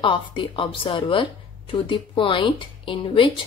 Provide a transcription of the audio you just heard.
Of the observer to the point in which